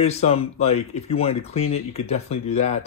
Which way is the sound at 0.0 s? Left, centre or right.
Centre.